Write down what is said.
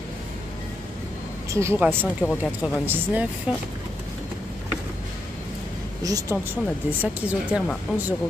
Toujours à 5,99 €. Juste en dessous, on a des sacs isothermes à 11,99 €.